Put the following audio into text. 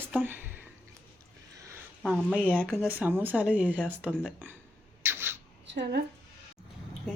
ఇస్తాం. మా అమ్మాయి ఏకంగా సమోసాలే చేసేస్తుంది. చాలా.